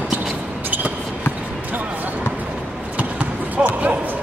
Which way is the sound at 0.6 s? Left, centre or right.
Right.